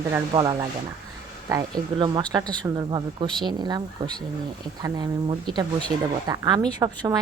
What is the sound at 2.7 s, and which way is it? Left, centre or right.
Speech, centre.